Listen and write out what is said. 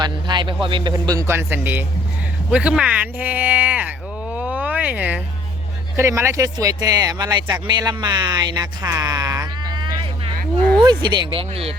อนไทยไปพอเป็นไปเพิ่นบึงก่อนสันดี อุ้ยคือหมานแท้โอ้ย คือได้มาลัยสวยๆแท้มาลัยจากแม่ละไมนะคะ อุ้ยสีแดงแดงลีด